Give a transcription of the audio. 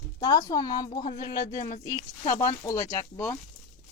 Daha sonra bu hazırladığımız ilk taban olacak bu.